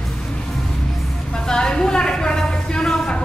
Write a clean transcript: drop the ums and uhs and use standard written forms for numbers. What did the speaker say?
Patada de mula, recuerda, flexiono, saco.